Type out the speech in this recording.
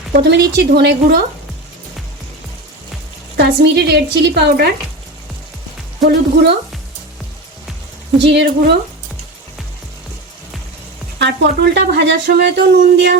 প্রথমে দিচ্ছি ধনে গুঁড়ো, কাশ্মীরি red chilli powder, হলুদ গুঁড়ো, জিরের গুঁড়ো। আর পটলটা ভাজার সময় তো নুন দেওয়া।